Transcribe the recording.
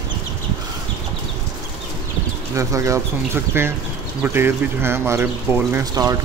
जैसा कि आप सुन सकते हैं, बटेर भी जो है हमारे बोलने स्टार्ट।